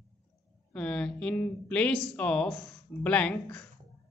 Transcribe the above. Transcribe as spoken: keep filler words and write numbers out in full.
In place of blank.